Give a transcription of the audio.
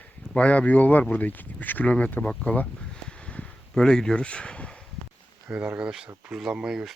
Bayağı bir yol var burada. 3 kilometre bakkala. Böyle gidiyoruz. Evet arkadaşlar, buzlanmayı gösteriyor.